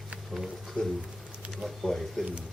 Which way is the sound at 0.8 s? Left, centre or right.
Left.